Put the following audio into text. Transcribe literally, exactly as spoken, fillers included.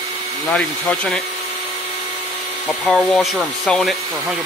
Not even touching it. My power washer, I'm selling it for a hundred.